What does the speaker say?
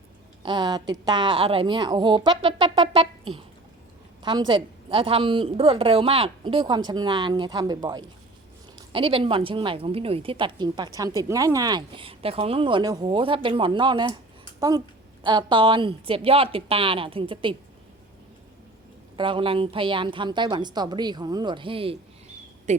ติดตาอะไรเนี่ยโอ้โหแป๊บแป๊บแป๊บแป๊บแป๊บ ทำเสร็จทำรวดเร็วมากด้วยความชำนาญไงทำบ่อยๆ อันนี้เป็นหม่อนเชียงใหม่ของพี่หนุ่ยที่ตัดกิ่งปักชำติดง่ายๆ แต่ของน้องหนวดเนี่ยโหถ้าเป็นหม่อนนอกนะต้อง ตอนเสียบยอดติดตาน่ะถึงจะติด เรากำลังพยายามทำไต้หวันสตรอเบอรี่ของน้องหนวดให้ ติด